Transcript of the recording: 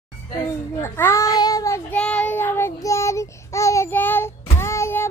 I am a daddy, I'm a daddy, I'm a daddy, I am.